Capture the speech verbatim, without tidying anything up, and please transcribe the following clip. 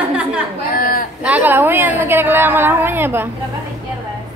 Ah, con las uñas, no quiere que le hagamos las uñas, pa. Creo que es la izquierda.